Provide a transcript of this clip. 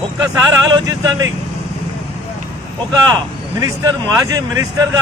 ఒక్కసారి ఆలోచించండి. ఒక మినిస్టర్, మాజీ మినిస్టర్.